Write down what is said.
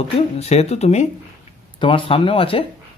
সেহেতু তুমি তোমার সামনেও আছে।